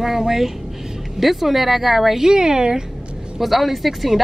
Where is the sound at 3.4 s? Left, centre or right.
Centre.